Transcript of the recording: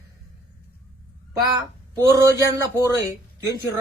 पा पोरं ज्यांना पोरं आहे त्यांची.